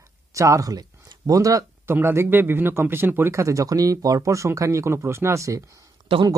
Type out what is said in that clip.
4 হলে। বন্ধুরা, তোমরা দেখবে বিভিন্ন কম্পিটিশন পরীক্ষাতে যখনই পরপর সংখ্যা নিয়ে কোনো প্রশ্ন আসে তখন।